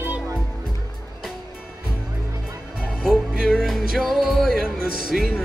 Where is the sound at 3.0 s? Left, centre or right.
Centre.